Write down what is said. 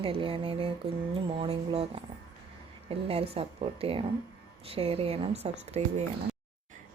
കല്യാണിയുടെയും കുഞ്ഞു മോർണിംഗ് വ്ളോഗാണ്. എല്ലാവരും സപ്പോർട്ട് ചെയ്യണം, ഷെയർ ചെയ്യണം, സബ്സ്ക്രൈബ് ചെയ്യണം.